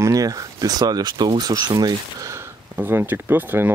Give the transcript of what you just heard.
Мне писали, что высушенный зонтик пестрый, но